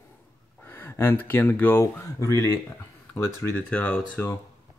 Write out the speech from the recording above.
And can go really, let's read it out. So.